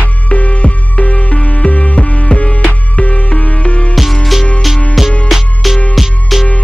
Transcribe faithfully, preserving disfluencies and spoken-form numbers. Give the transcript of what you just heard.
(no speech)